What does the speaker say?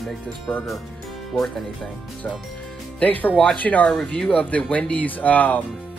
Make this burger worth anything. So thanks for watching our review of the Wendy's.